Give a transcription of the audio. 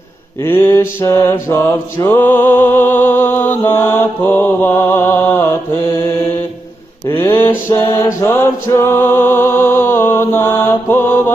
І ще жовчу напувати, і ще жовчу напувати.